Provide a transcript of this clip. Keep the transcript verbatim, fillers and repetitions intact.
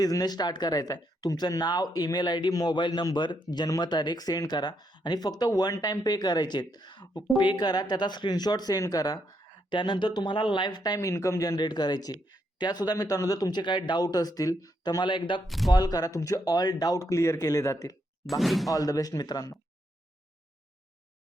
Business start करायचा आहे. तुमचं नाव, email I D, mobile number, जन्मतारीख सेंड करा आणि फक्त वन टाईम पे करायचे. पे करा, त्याचा स्क्रीनशॉट सेंड करा. त्यानंतर तुम्हाला life time income generate करायची. त्यासुद्धा मित्रांनो, जर तुमचे काही डाऊट असतील तर मला एकदा कॉल करा, तुमचे all doubt clear केले जातील. बाकी all the best मित्रांनो.